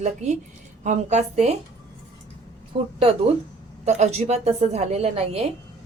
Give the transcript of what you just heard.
की हमखास ते फुटतं दूध, तर अजिबात तसं झालेलं नाहीये.